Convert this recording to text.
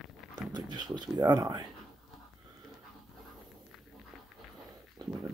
I don't think they're supposed to be that high.